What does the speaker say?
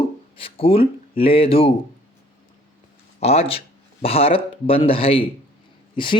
School లేదు. ఆజ్ భారత్ బంద్ high. ఇసి.